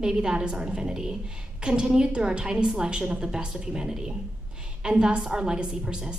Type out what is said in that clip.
Maybe that is our infinity, continued through our tiny selection of the best of humanity. And thus our legacy persists.